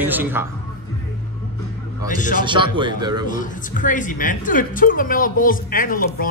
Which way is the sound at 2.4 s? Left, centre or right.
Centre.